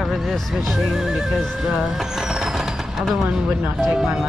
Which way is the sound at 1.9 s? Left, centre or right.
Centre.